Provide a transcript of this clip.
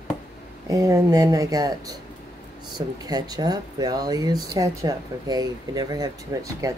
And then I got some ketchup. We all use ketchup, okay? You can never have too much ketchup.